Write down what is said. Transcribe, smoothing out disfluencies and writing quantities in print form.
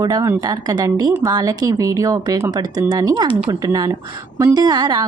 కూడా ఉంటారు కదండి, వాళ్ళకి ఈ వీడియో ఉపయోగపడుతుందని అనుకుంటున్నాను. ముందుగా.